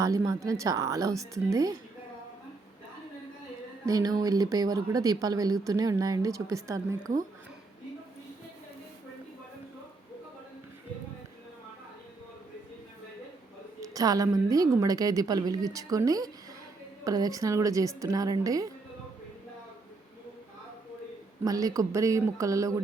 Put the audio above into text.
గాలి మాత్రం చాలా వస్తుంది. నేను వెళ్ళిపోయే వరకు కూడా దీపాలు వెలుగుతూనే ఉన్నాయండి, చూపిస్తాను మీకు. చాలామంది గుమ్మడికాయ దీపాలు వెలిగించుకొని ప్రదక్షిణలు కూడా చేస్తున్నారండి. మళ్ళీ కొబ్బరి ముక్కలలో కూడా.